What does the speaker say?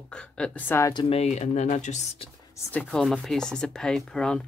At the side of me, and then I just stick all my pieces of paper on.